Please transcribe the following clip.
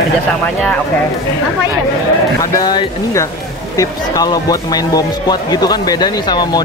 Kerjasamanya oke. Apa ya? Ada ini nggak tips kalau buat main bomb squad gitu kan beda nih sama.